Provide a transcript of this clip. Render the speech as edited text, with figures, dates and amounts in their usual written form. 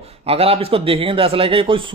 अगर आप इसको देखेंगे तो ऐसा लगेगा ये कोई।